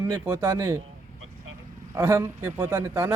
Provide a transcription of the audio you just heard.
એમની પોતાની અહમ કે પોતાની તાના.